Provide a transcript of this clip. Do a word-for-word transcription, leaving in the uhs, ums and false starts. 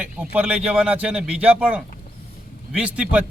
ઉપર લઈ જવાના છે અને બીજા પણ વીસથી પચીસ.